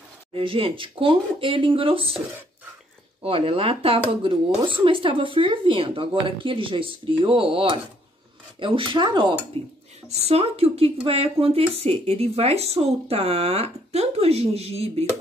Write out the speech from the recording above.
Gente, como ele engrossou. Olha, lá tava grosso, mas tava fervendo. Agora aqui ele já esfriou, olha, é um xarope. Só que o que que vai acontecer? Ele vai soltar tanto o gengibre.